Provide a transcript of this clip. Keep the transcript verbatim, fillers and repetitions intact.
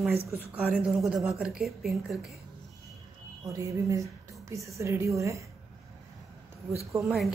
मैं इसको सुखा रहे हैं दोनों को दबा करके पेंट करके, और ये भी मेरे दो पीसेस रेडी हो रहे हैं। तो उसको मैं।